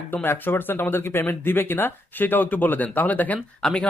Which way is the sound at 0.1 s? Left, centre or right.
Left.